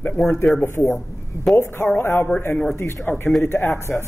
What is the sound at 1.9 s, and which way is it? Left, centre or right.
Speech, left.